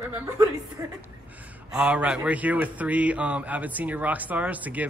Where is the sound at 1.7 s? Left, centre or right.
Centre.